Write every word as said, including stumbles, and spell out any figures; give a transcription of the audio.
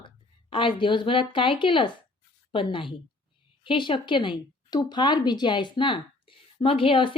आज दिवसभरात काय केलंस? पण नाही, हे शक्य नाही. तू फार बिझी आहेस ना. मग हे असे.